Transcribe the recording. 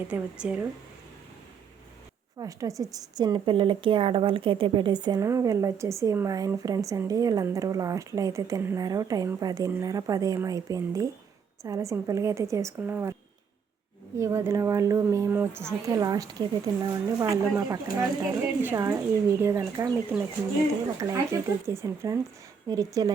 అయితే వచ్చారు. ఫస్ట్ వచ్చి చిన్నపిల్లలకి, ఆడవాళ్ళకి అయితే పెట్టేసాను. వీళ్ళు వచ్చేసి మా ఆయన ఫ్రెండ్స్ అండి. వీళ్ళందరూ లాస్ట్లో అయితే తింటున్నారు. టైం 10:30, 10 ఏమో అయిపోయింది. చాలా సింపుల్గా అయితే చేసుకున్నాం. ఈ వదిన వాళ్ళు మేము వచ్చేసి అయితే లాస్ట్కి అయితే తిన్నామండి. వాళ్ళు మా పక్కనే ఉంటారు. ఈ వీడియో కనుక మీకు నచ్చినట్లయితే ఒక లైక్ అయితే ఇచ్చేసాను ఫ్రెండ్స్. మీరు ఇచ్చే.